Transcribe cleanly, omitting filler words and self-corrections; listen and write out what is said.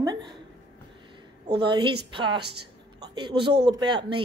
Although his past, it was all about me.